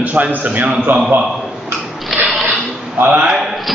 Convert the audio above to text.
穿什么样的状况？好，来。